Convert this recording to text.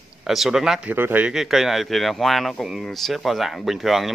Số Đắk Lắk thì tôi thấy cái cây này thì hoa nó cũng xếp vào dạng bình thường.